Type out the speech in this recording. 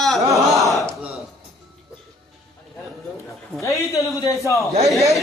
జై తెలుగుదేశం. జై.